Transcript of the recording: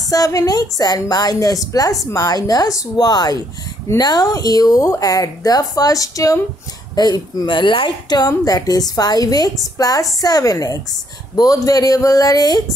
7x and minus plus minus y. Now you add the first term, like term, that is 5x plus 7x. Both variable are x.